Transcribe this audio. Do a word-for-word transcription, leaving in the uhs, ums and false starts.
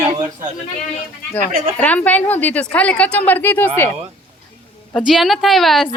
જો રામભાઈ શું દીધું છે? ખાલી કચુંબર દીધું છે, ભજીયા નથી આવ્યા.